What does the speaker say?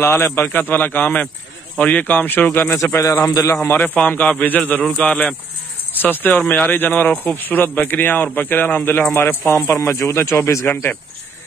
हलाल है, बरकत वाला काम है। और ये काम शुरू करने से पहले अल्हम्दुलिल्लाह हमारे फार्म का आप विजिट ज़रूर कर लें। सस्ते और मयारी जानवर और खूबसूरत बकरियां और बकरे अल्हम्दुलिल्लाह हमारे फार्म पर मौजूद हैं 24 घंटे।